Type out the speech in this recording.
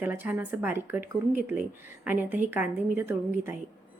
त्याला छान असं बारीक कट करून घेतले आणि आता हे कांदे मी इथं तळून घेत आहे.